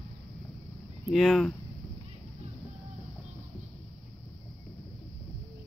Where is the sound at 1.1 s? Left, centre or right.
Centre.